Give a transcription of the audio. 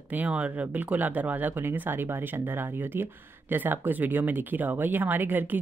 हैं और बिल्कुल आप दरवाज़ा खोलेंगे सारी बारिश अंदर आ रही होती है, जैसे आपको इस वीडियो में दिख ही रहा होगा। ये हमारे घर की।